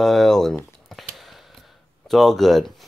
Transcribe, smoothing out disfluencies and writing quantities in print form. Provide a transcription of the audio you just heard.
And it's all good.